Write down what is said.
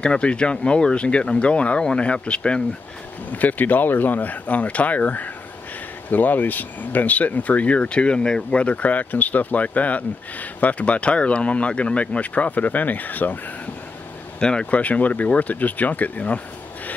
Picking up these junk mowers and getting them going, I don't want to have to spend $50 on a tire. A lot of these been sitting for a year or two and they weather cracked and stuff like that, and if I have to buy tires on them, I'm not going to make much profit, if any. So then I question, would it be worth it? Just junk it, you know.